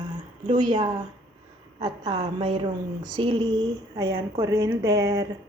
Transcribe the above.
Luya, at mayroong sili, ayan, coriander.